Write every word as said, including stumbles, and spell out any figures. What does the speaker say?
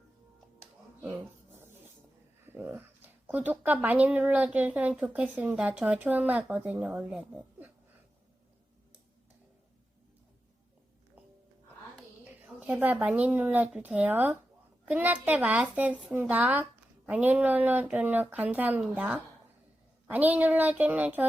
음. 음. 구독과 많이 눌러주시면 좋겠습니다. 저 처음 하거든요, 원래는. 제발 많이 눌러주세요. 끝날 때 말했습니다. 많이 눌러주면 감사합니다. 많이 눌러주면 저.